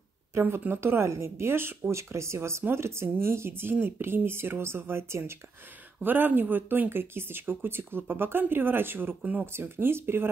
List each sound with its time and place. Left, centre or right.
0.3 s speech: right
6.0 s speech: right
9.5 s speech: right